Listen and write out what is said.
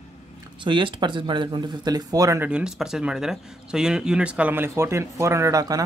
So ಎಷ್ಟು purchase ಮಾಡಿದ್ದಾರೆ 25thಲ್ಲಿ? 400 units purchase ಮಾಡಿದ್ದಾರೆ. ಸೊ ಯೂನಿಟ್ಸ್ ಕಾಲಮಲ್ಲಿ 400 ಹಾಕೋಣ.